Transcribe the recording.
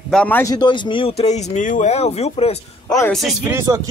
Dá mais de 2 mil, 3 mil, é, eu vi o preço. Olha, esses frisos aqui.